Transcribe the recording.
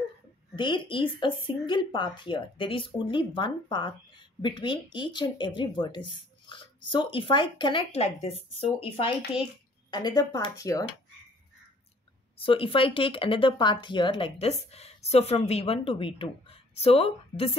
There is a single path here. There is only one path between each and every vertex. So if I connect like this, so if I take another path here, like this, so from V1 to V2, so this